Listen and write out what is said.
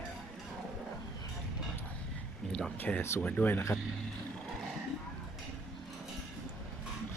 มีดอกแคสวยด้วยนะครับ